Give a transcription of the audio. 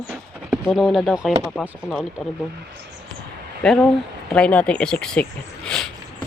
Puno na daw kaya papasok na ulit ano doon. Pero try natin isiksik.